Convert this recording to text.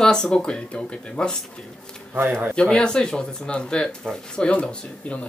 はすごく影響を受けてますっていう。読みやすい小説なんで、すごい読んでほしい、いろんな。